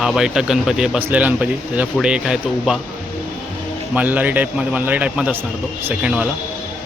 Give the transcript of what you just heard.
हा बैठक गणपती आहे, बसलेला गणपती. त्याच्या पुढे एक आहे तो उभा, मल्हारी टाईपमध्ये असणार तो सेकंडवाला.